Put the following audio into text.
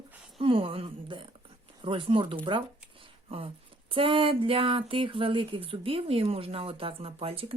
Ну, Рольф морду убрав. О. Це для тих великих зубів, її можна отак на пальчик.